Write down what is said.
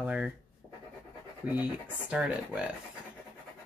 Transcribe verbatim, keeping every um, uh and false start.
Color we started with.